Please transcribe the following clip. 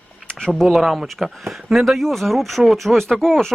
Щоб була рамочка. Не даю з грубшого чогось такого, що.